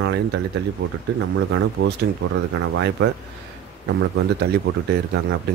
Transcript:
நாளையும் தள்ளி தள்ளி போட்டுட்டு நம்மளுக்கான போஸ்டிங் போடுறதுக்கான வாய்ப்பை நம்மளுக்கு வந்து தள்ளி போட்டுகிட்டே இருக்காங்க.